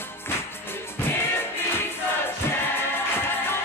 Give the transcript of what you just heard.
Give peace a chance.